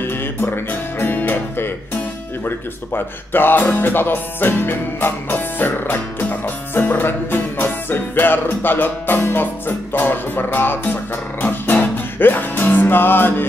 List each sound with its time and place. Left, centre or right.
0.0 s music: left
2.4 s speech: left
11.4 s music: left